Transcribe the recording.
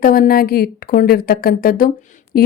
ವನ್ನಾಗಿ ಇಟ್ಕೊಂಡಿರ್ತಕ್ಕಂಥದ್ದು.